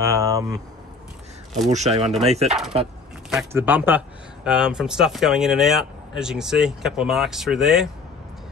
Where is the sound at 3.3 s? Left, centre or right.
Centre.